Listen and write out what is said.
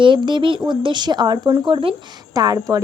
দেবদেবীর উদ্দেশ্যে অর্পণ করবেন। তারপরে।